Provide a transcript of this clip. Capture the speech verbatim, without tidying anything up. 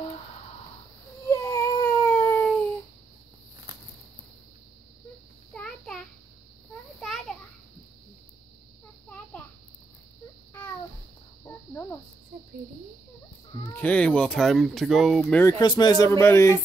Yay! Dada. Dada. Dada. Oh. Oh, no, no. Is that pretty? Okay, well, time to go. Merry Christmas, everybody.